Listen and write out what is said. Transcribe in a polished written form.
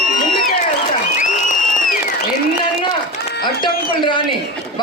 ముందుకే వెళ్తాను. ఎన్నన్నా అడ్డంకులు రాని.